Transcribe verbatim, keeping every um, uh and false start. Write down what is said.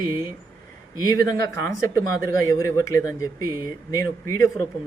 ఈ విధంగా కాన్సెప్ట్ మాదిరిగా ఎవరు ఇవ్వట్లేదని చెప్పి నేను పీడిఎఫ్ రూపంలో.